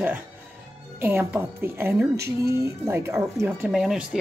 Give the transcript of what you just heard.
To amp up the energy, like, or you have to manage the